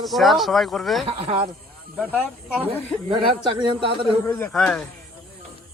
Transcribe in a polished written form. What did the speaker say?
Share সবাই করবে। আর better চাকরি যেন তাড়াতাড়ি হয়ে যায়। হ্যাঁ।